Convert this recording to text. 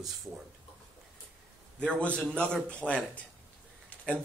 Was formed. There was another planet. And